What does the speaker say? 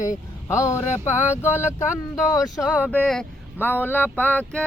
হরে পাগল কান্দ সবে মাওলা পাকে।